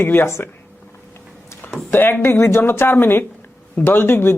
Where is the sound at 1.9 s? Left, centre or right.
Left.